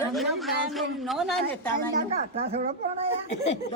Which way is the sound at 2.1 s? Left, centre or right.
Centre.